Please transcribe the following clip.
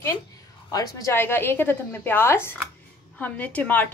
और इसमें जाएगा एक अदद हमने प्याज, हमने टमाटर।